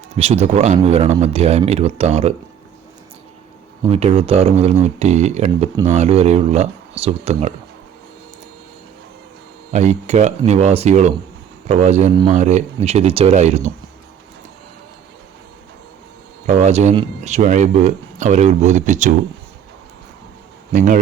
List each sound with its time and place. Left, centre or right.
0.2 s speech: right
3.8 s speech: right
9.7 s speech: right
16.5 s speech: right
20.7 s speech: right